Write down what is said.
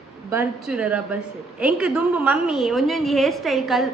ಬರ್ಚುರ Rubus. ಎಂಕ್ ದುಂಬು mummy ಒಂಜೊಂಜಿ ಹೇರ್ ಸ್ಟೈಲ್.